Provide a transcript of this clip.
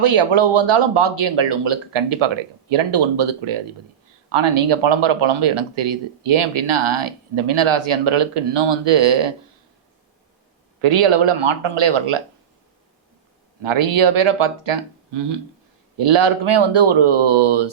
எவ்வளவு வந்தாலும் பாக்கியங்கள் உங்களுக்கு கண்டிப்பாக கிடைக்கும். 2 9 கூடிய அதிபதி. ஆனால் நீங்கள் புலம்புற புலம்பு எனக்கு தெரியுது. ஏன் அப்படின்னா இந்த மீனராசி அன்பர்களுக்கு இன்னும் வந்து பெரிய அளவில் மாற்றங்களே வரல. நிறைய பேரை பார்த்துட்டேன். எல்லாருக்குமே வந்து ஒரு